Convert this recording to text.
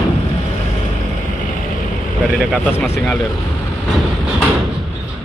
Dari dek atas masih ngalir.